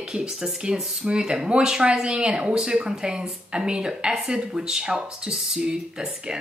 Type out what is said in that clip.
It keeps the skin smooth and moisturizing, and it also contains amino acid, which helps to soothe the skin.